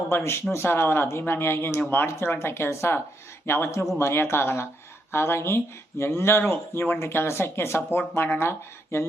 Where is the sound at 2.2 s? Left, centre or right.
Left.